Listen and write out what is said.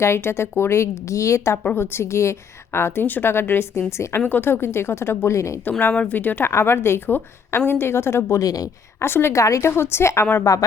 গাড়িটাতে করে গিয়ে তারপর হচ্ছে গিয়ে 300 টাকা ড্রেস কিনছি। আমি কোথাও কিন্তু এই কথাটা বলি নাই। তোমরা আমার ভিডিওটা আবার দেখো, আমি কিন্তু এই কথাটা বলি নাই। আসলে গাড়িটা হচ্ছে আমার বাবার।